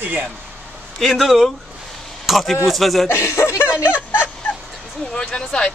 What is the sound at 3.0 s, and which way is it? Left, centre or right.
Chuckle, left.